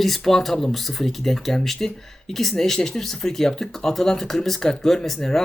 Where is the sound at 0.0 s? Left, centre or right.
Centre.